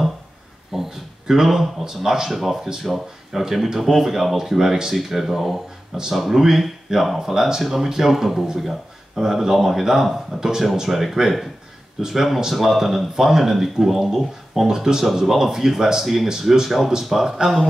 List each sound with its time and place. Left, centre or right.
0.7 s speech: centre
4.6 s speech: centre